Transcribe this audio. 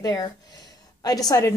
There. I decided